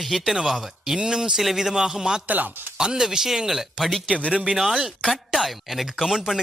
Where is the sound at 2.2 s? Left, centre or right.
Right.